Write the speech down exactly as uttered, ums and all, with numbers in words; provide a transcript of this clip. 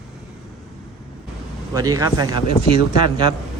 สวัสดีครับแฟนคลับ FC ทุกท่านครับ